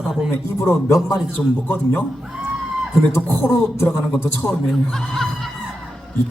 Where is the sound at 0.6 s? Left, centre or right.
Left.